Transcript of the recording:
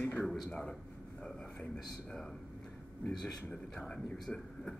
Seeger was not a famous musician at the time. He was a